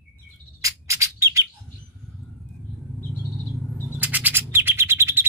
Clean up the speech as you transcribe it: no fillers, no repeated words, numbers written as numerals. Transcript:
(no speech)